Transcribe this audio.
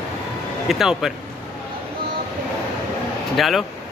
इतना ऊपर डालो।